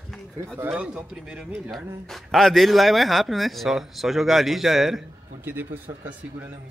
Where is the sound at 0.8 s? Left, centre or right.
Centre.